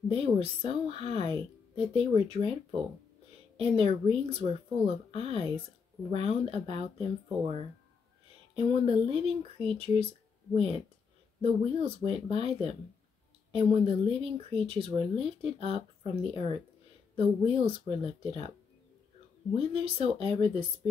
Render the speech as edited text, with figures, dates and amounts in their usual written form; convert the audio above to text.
They were so high that they were dreadful, and their rings were full of eyes round about them four. And when the living creatures went, the wheels went by them. And when the living creatures were lifted up from the earth, the wheels were lifted up. Whithersoever the Spirit